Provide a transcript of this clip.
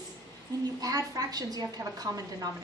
When you add fractions, you have to have a common denominator.